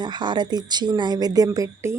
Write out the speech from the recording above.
హారతి ఇచ్చి నైవేద్యం పెట్టి.